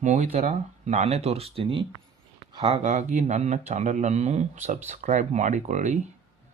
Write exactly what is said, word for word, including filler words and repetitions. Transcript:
Movie ಥರ ನಾನೇ ತೋರಿಸ್ತೀನಿ. ಹಾಗಾಗಿ ನನ್ನ ಚಾನಲನ್ನು ಸಬ್ಸ್ಕ್ರೈಬ್ ಮಾಡಿಕೊಳ್ಳಿ.